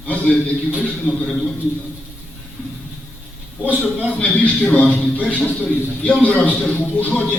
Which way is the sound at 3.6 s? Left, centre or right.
Right.